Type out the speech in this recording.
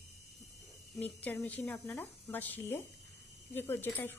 Mixture মেশিনে আপনারা বা শিলে যেটাই।